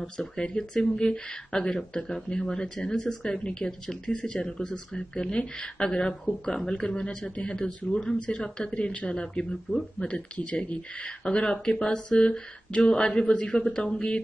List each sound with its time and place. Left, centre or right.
0.0 s speech: centre
3.4 s speech: left
7.3 s speech: left
13.6 s speech: centre